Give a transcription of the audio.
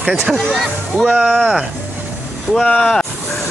괜찮아. 우와. 우와.